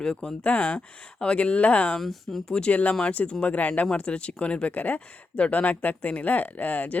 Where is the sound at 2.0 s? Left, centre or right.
Centre.